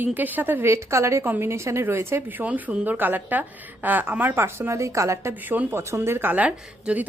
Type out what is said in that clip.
পিঙ্কের সাথে রেড কালারের কম্বিনেশনে রয়েছে, ভীষণ সুন্দর কালারটা। আমার পার্সোনালি কালারটা ভীষণ পছন্দের কালার। যদি।